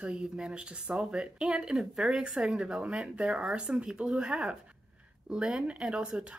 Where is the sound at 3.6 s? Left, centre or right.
Centre.